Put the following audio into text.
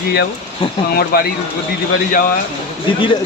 যাবো আমার বাড়ির দিদি বাড়ি যাওয়া। দিদির।